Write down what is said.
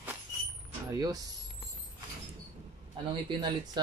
Ayos. Anong ipinalit sa